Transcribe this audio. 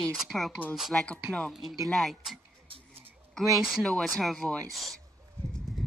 Purples like a plum in delight. Grace lowers her voice.